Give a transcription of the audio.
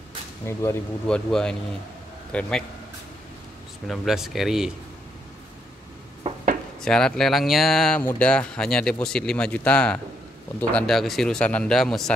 Ini 2022 ini Gran Max 19 carry. Syarat lelangnya mudah, hanya deposit 5 juta. Untuk tanda keseriusan Anda mesan.